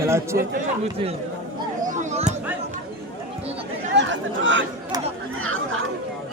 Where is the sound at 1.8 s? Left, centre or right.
Right.